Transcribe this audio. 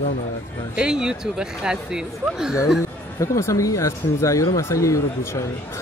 ای یوتیوب خسیس. فکر کنم مثلا می‌گی از 15 یورو مثلا 1 یورو Gutschein.